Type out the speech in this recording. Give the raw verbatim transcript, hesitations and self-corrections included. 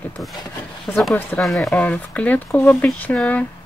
Тут. С другой стороны он в клетку в обычную.